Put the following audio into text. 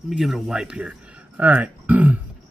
Let me give it a wipe here. All right.